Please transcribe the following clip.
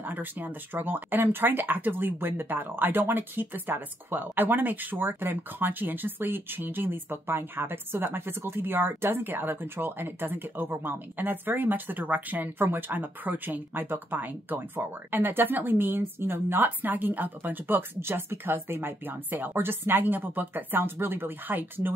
and understand the struggle, and I'm trying to actively win the battle. I don't want to keep the status quo. I want to make sure that I'm conscientiously changing these book buying habits so that my physical TBR doesn't get out of control and it doesn't get overwhelming. And that's very much the direction from which I'm approaching my book buying going forward. And that definitely means, you know, not snagging up a bunch of books just because they might be on sale, or just snagging up a book that sounds really, really hyped, knowing